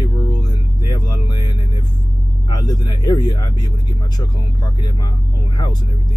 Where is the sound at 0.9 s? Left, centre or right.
Centre.